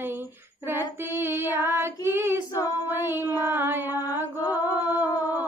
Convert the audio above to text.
रतिया की सोवई माया गो।